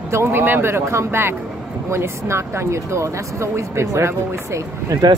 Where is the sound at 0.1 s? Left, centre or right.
Right.